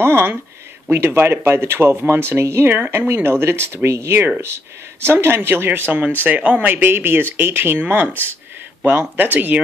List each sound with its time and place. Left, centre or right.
0.0 s speech: right
8.1 s speech: left
8.8 s speech: right